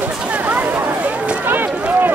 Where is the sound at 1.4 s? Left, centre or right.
Right.